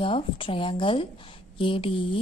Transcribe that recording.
Of triangle ADE.